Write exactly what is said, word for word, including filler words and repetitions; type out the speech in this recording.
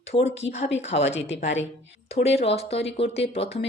থোড় কিভাবে খাওয়া যেতে পারে? থোড়ের রস তৈরি করতে প্রথমে।